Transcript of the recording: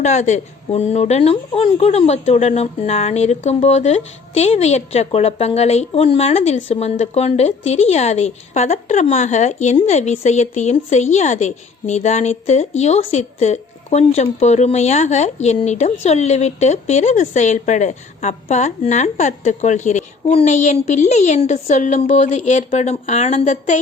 கூடாது. உன்னுடனும் உன் குடும்பத்துடனும் நான் இருக்கும்போது தேவையற்ற குழப்பங்களை உன் மனதில் சுமந்து கொண்டு திரியாதே. பதற்றமாக எந்த விஷயத்தையும் செய்யாதே. நிதானித்து யோசித்து கொஞ்சம் பொறுமையாக என்னிடம் சொல்லிவிட்டு பிறகு செயல்படு. அப்பா நான் பார்த்து கொள்கிறேன். உன்னை என் பிள்ளை என்று சொல்லும்போது ஏற்படும் ஆனந்தத்தை.